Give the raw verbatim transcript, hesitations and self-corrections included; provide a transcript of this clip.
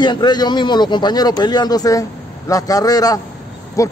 Y entre ellos mismos los compañeros peleándose las carreras.